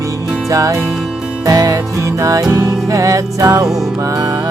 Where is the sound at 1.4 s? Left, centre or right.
Right.